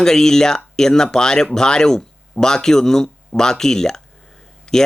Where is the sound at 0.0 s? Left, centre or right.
Centre.